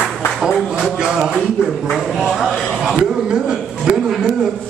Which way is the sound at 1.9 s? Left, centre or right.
Centre.